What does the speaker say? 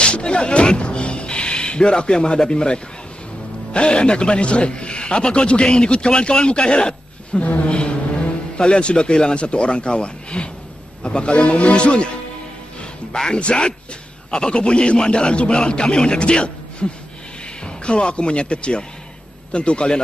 Biar aku yang menghadapi mereka. Hei, anak kemarin sore, apa kau juga ingin ikut kawan-kawanmu ke akhirat? Kalian sudah kehilangan satu orang kawan. Apa kalian mau menyusulnya? Bangsat! Apa kau punya ilmu andalan untuk melawan kami, monyet kecil? Kalau aku monyet kecil, tentu kalian